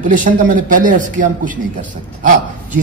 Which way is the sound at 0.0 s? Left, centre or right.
Right.